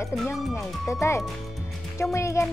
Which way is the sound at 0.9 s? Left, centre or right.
Left.